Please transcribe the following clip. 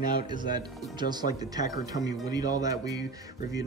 Out is that just like the TakaraTomy Woody doll that we reviewed